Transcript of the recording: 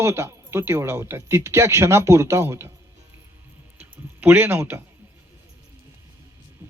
होता तो तेवढा होता, तितक्या क्षणापुरता होता, पुढे नव्हता.